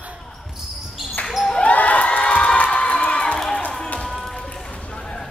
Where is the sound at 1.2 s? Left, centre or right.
Centre.